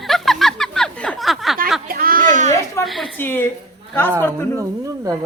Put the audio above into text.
Waste ಮಾಡ್ಕೊಡ್ಸಿ, ಕಾಸು ಕೊಡ್ತೀನಿ. ಉಂದುಂಡ.